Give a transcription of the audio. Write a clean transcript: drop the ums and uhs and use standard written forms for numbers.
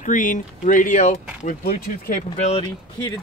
Screen radio with Bluetooth capability, heated